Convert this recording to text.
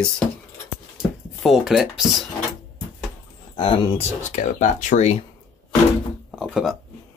Four clips, and just get a battery. I'll put that.